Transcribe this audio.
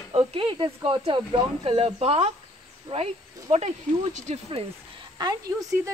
Okay, it has got a brown color bark, right? What a huge difference. And you see the